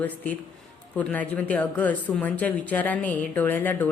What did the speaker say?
व्यवस्थित. पूर्णाजी म्हणते, अगं, सुमनच्या विचाराने डोळ्याला डोळा.